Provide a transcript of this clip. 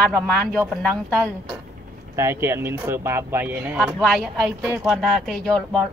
បានប្រមាណយកប៉ុណ្ណឹងទៅ តែគេអត់មានធ្វើបាបវាយអីណា? អត់វាយអីទេ គ្រាន់តែគេយករបស់។